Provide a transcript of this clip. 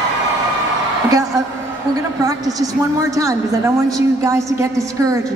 We're going to practice just one more time because I don't want you guys to get discouraged.